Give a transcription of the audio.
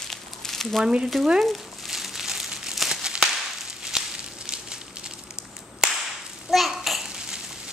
You want me to do it? Look.